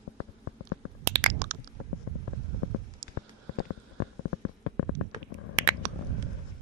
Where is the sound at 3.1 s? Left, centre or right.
Left.